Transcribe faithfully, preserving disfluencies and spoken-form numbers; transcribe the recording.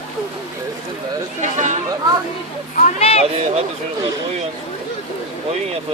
Hadi hadi çocuklar, oyun. Oyun yapın.